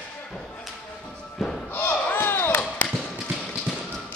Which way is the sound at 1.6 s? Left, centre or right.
Left.